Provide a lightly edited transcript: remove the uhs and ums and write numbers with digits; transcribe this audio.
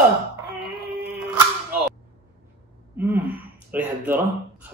ريحة ذرة.